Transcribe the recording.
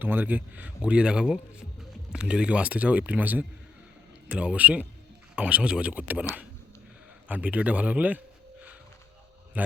তোমাদেরকে ঘুরিয়ে দেখাবো। যদি কেউ আসতে চাও এপ্রিল মাসে, তাহলে অবশ্যই আমার সঙ্গে যোগাযোগ করতে পারো। আর ভিডিওটা ভালো লাগলে।